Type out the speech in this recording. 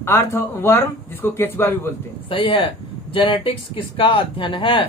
Earthworm, जिसको केचुआ भी बोलते हैं। सही है। जेनेटिक्स किसका अध्ययन है?